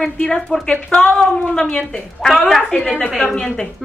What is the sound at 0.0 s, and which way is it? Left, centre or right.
A woman's voice, centre.